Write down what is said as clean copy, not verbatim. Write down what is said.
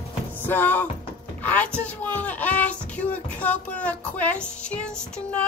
So, I just want to ask you a couple of questions tonight.